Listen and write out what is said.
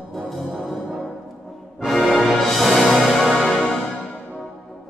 (no speech)